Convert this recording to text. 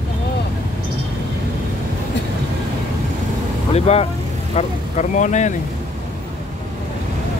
Oliva, Carmona yan eh.